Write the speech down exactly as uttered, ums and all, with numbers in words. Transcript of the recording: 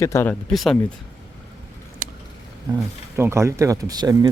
달아야 돼. 비쌉니다. 아, 좀 가격대가 좀 셉니다.